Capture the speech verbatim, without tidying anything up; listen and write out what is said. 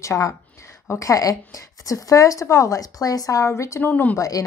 Chart. Okay, so first of all, let's place our original number in.